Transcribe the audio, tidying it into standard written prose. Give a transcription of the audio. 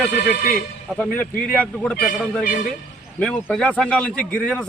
కేసులు పెట్టి అతని మీద పీడీ యాక్ట్ కూడా పెట్టడం జరిగింది. మేము ప్రజా సంఘాల నుంచి గిరిజన